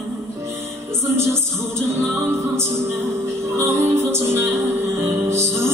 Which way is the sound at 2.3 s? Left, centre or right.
Right.